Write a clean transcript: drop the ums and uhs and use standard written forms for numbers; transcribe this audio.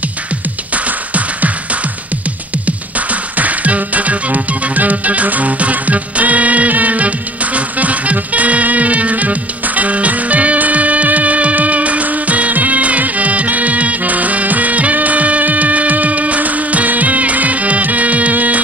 (no speech)